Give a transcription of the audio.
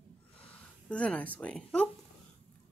This is a nice way. Oh.